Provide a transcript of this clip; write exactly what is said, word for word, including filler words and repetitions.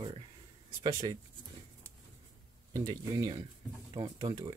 Or especially in the union. Don't, don't do it.